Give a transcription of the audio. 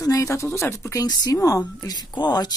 né? E tá tudo certo, porque em cima, ó, ele ficou ótimo.